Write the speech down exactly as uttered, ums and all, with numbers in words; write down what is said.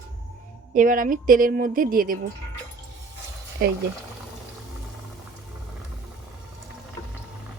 এবার আমি তেলের মধ্যে দিয়ে দেব। এই যে।